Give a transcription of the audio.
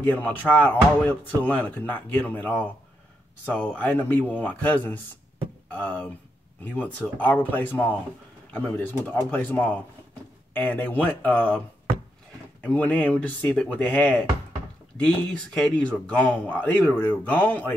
Get them. I tried all the way up to Atlanta, could not get them at all. So I ended up meeting one of my cousins. He went to Arbor Place Mall. I remember this. We went to Arbor Place Mall, and they went. And we went in. We just see that what they had. These KDs were gone. Either they were gone or they